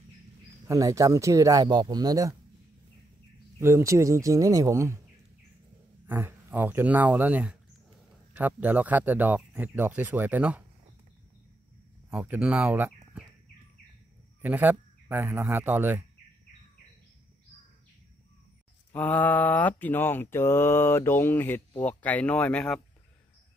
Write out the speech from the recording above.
ท่านไหนจำชื่อได้บอกผมนะเด้อ ลืมชื่อจริงๆนี่ผม อ่ะออกจนเน่าแล้วเนี่ย ครับเดี๋ยวเราคัดแต่ดอกเห็ดดอกสวยๆไปเนาะ ออกจนเน่าละ เห็นนะครับไปเราหาต่อเลย ครับพี่น้องเจอดงเห็ดปวกไก่น้อยไหมครับ